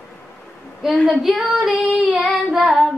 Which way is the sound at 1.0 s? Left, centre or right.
Centre.